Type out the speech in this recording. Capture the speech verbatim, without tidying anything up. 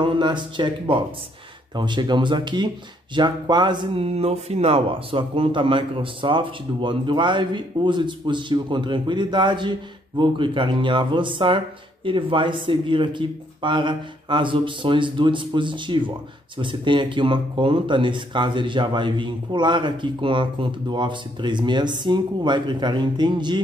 Nas checkbox. Então chegamos aqui já quase no final, ó. Sua conta Microsoft do OneDrive, use o dispositivo com tranquilidade. Vou clicar em avançar, ele vai seguir aqui para as opções do dispositivo, ó. Se você tem aqui uma conta, nesse caso ele já vai vincular aqui com a conta do Office trezentos e sessenta e cinco, vai clicar em entendi.